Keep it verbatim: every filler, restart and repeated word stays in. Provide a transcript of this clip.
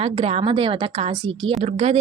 గ్రామ దేవత కాశీకి దుర్గాదేవి.